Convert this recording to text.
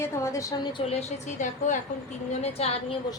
তোমাদের সামনে চলে এসেছি। দেখো এখন তিনজনে চা নিয়ে বসে।